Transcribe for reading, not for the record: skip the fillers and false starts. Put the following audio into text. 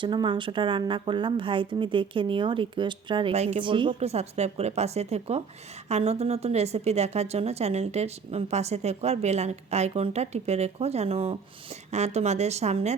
জন্য মাংসটা রান্না করলাম। ভাই তুমি দেখে নিও, রিকোয়েস্টটা রেখেছি। বলবো একটু সাবস্ক্রাইব করে পাশে থেকো, আর নতুন নতুন রেসিপি দেখার জন্য চ্যানেলটির পাশে থেকো, আর বেল আইকনটা টিপে রেখো যেন তোমাদের সামনে।